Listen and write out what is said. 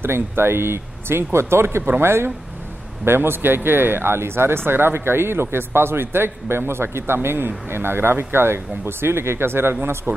35 de torque promedio. Vemos que hay que alisar esta gráfica ahí, lo que es paso VTEC. Vemos aquí también en la gráfica de combustible que hay que hacer algunas